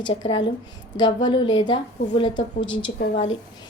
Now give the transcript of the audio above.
చక్రాలు, గవ్వలు లేదా పువ్వులతో పూజించుకోవాలి.